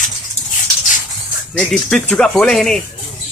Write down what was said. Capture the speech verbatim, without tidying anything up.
Ini di beat juga boleh ini.